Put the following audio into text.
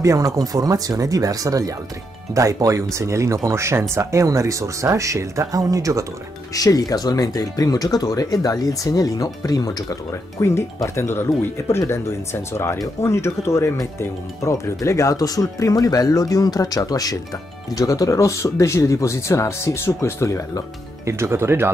Abbia una conformazione diversa dagli altri. Dai poi un segnalino conoscenza e una risorsa a scelta a ogni giocatore. Scegli casualmente il primo giocatore e dagli il segnalino primo giocatore. Quindi, partendo da lui e procedendo in senso orario, ogni giocatore mette un proprio delegato sul primo livello di un tracciato a scelta. Il giocatore rosso decide di posizionarsi su questo livello. Il giocatore giallo